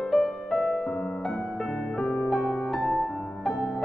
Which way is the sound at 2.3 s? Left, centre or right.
Centre.